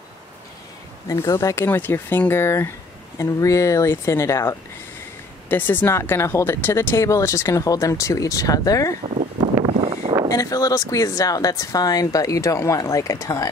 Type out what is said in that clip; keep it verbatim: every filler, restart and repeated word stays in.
Then go back in with your finger and really thin it out. This is not gonna hold it to the table, it's just gonna hold them to each other. And if a little squeezes out, that's fine, but you don't want like a ton.